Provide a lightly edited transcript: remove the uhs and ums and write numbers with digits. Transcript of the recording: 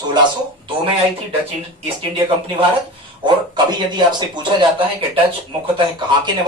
1602 में आई थी Dutch East India Company Bharat. और कभी यदि आपसे पूछा जाता है कि डच मुख्यतः कहां के